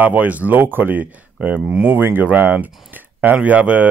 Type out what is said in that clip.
Lava is locally moving around, and we have a